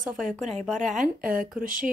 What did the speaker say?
سوف يكون عبارة عن كروشيه.